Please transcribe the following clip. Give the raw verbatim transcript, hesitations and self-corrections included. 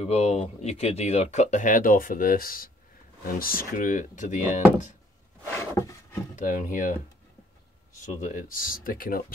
Well, you could either cut the head off of this and screw it to the end down here so that it's sticking up.